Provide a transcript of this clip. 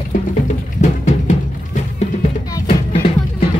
Dad, can I play Pokemon?